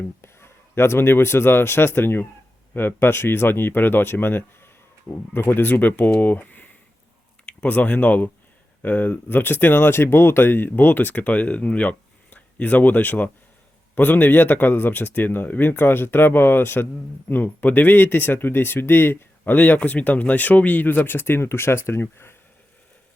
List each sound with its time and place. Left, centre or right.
0.2 s speech: left